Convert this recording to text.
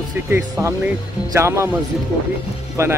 उसी के सामने जामा मस्जिद को भी बनाया।